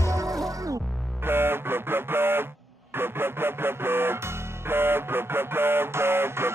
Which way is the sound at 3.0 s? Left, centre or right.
Right.